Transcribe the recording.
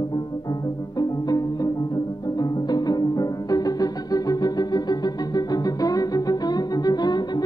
(no speech)